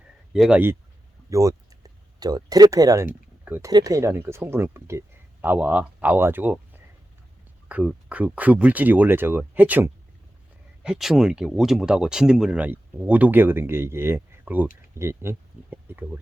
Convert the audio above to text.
얘가 테르펜이라는 그 성분을 이렇게 나와가지고 그 물질이 원래 저거 해충을 이렇게 오지 못하고 진딧물이나 오독이거든 게 이게. 그리고 이게, 예? 그